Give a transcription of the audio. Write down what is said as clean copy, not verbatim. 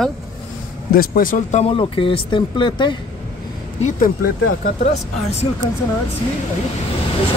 Después soltamos lo que es templete y templete acá atrás. A ver si alcanzan a ver, sí, ahí.